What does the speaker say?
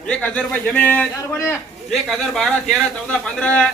1000 रुपये MS. 1000, 12, 13, 14, 15.